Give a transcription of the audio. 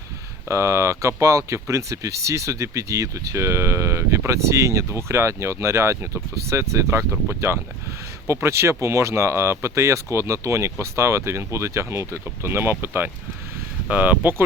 Копалки, в принципі, всі сюди під'їдуть. Вібраційні, двохрядні, однорядні, тобто все цей трактор потягне. По причепу можна ПТС-ку однотонік поставити, він буде тягнути, тобто нема питань. По